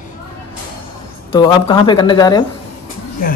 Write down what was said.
तो आप कहाँ पे करने जा रहे हो?